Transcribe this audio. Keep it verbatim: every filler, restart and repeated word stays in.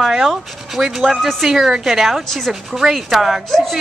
We'd love to see her get out. She's a great dog. She'd be